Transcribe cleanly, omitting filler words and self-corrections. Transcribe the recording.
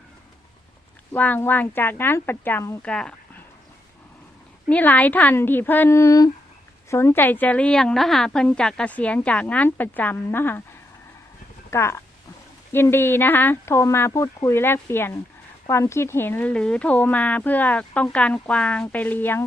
ว่างๆจากงานประจำกะ มีหลายท่านที่เพิ่นสนใจจะเลี้ยงเนาะคะเพิ่นจากเกษียณจากงานประจำนะคะ ก็ ยินดีนะคะ โทรมาพูดคุยแลกเปลี่ยนความคิดเห็นหรือโทรมาเพื่อต้องการกวางไปเลี้ยง